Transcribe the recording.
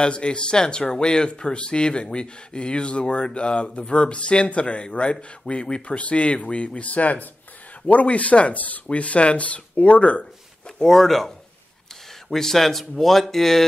A sense or a way of perceiving. We use the word, the verb sentere, right? We perceive, we sense. What do we sense? We sense order, ordo. We sense what is